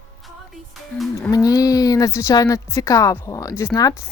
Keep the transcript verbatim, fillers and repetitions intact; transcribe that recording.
Мені надзвичайно цікаво дізнатися.